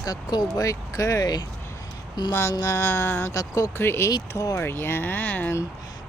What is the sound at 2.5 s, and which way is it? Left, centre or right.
Speech, left.